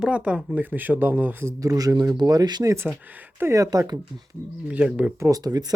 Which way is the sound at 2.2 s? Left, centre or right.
Right.